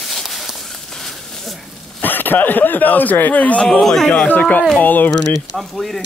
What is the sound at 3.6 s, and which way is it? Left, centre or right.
Speech, centre.